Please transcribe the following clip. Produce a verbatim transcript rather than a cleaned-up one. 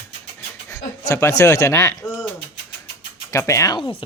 สปอนเซอร์จะนะ เออ ก็ไปเอา.